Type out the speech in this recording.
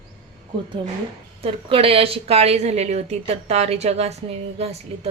कोथिंबीर. तर कढई अशी काळी झालेली होती, तर तारेच्या घासणीने घासली तर.